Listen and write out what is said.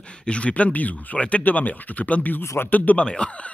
Et je vous fais plein de bisous sur la tête de ma mère. Je te fais plein de bisous sur la tête de ma mère.